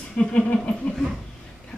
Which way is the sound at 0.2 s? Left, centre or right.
Left.